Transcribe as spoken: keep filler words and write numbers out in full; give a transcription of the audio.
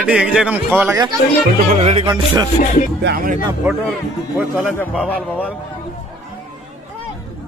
Ready हेकी एकदम खावा लागे, full to full ready condition. ते हमर इतना फोटो बहुत चले छे, बवाल बवाल।